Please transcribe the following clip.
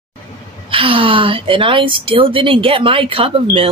And I still didn't get my cup of milk.